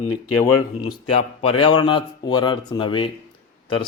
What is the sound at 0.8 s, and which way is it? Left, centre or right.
A man's voice, left.